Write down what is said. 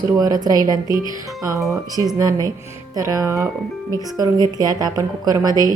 वरच राहील आणि ती शिजणार नाही. तर मिक्स करून घेतली. आता आपण कुकरमध्ये.